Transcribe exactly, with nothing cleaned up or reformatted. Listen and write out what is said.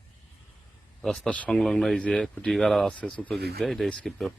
রাস্তার সংলগ্ন এই যে খুঁটি গাড়া আছে চতুর্দিক দিয়ে, এটা স্কিপ।